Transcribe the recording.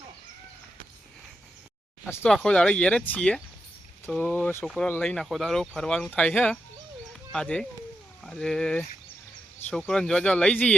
આજ તો આખો દાડો ઘેર જ છીએ, તો છોકરો લઈને આખો દાડો ફરવાનું થાય છે. આજે છોકરાને જો જો લઈ જઈએ.